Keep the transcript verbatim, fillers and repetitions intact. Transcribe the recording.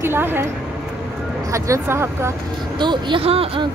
किला है हजरत साहब का। तो यहाँ।